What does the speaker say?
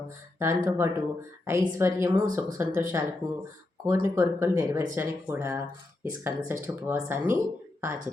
దాంతోపాటు ఐశ్వర్యము, సుఖ సంతోషాలకు, కోరిన కోరికలు నెరవేర్చడానికి కూడా ఈ స్కందషష్ఠి ఉపవాసాన్ని.